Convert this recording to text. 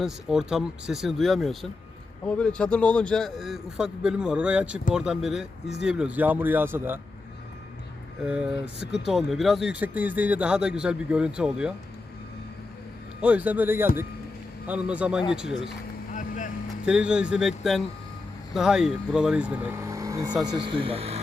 Ortam sesini duyamıyorsun. Ama böyle çadırlı olunca ufak bir bölüm var. Orayı açıp oradan beri izleyebiliyoruz. Yağmur yağsa da sıkıntı olmuyor. Biraz da yüksekten izleyince daha da güzel bir görüntü oluyor. O yüzden böyle geldik. Hanımla zaman geçiriyoruz. Televizyon izlemekten daha iyi buraları izlemek, insan sesi duymak.